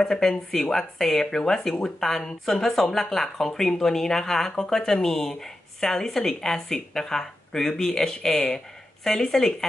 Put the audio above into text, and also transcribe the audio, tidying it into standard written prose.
จะเป็นสิวอักเสบหรือว่าสิวอุดตัน ส่วนผสมหลักๆของครีมตัวนี้นะคะ ก็จะมี salicylic acid นะคะ หรือ BHA salicylic